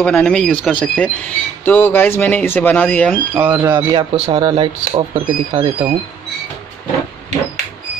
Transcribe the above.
बनाने में यूज़ कर सकते हैं। तो गाइस मैंने इसे बना दिया और अभी आपको सारा लाइट्स ऑफ करके दिखा देता हूँ।